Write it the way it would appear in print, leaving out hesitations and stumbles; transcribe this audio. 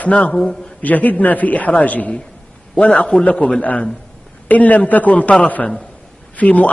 عرفناه جهدنا في إحراجه. وأنا أقول لكم الآن، إن لم تكن طرفا في.